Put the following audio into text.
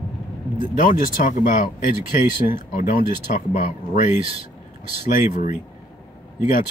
Don't just talk about education or don't just talk about race or slavery. You got to